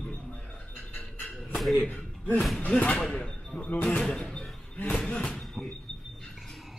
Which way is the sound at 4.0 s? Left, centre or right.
Centre.